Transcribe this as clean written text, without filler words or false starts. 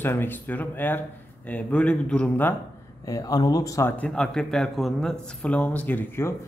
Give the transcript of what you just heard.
Göstermek istiyorum. Eğer böyle bir durumda analog saatin akrep yelkovanını sıfırlamamız gerekiyor.